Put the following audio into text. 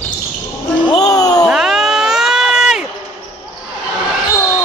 Oh! Ay!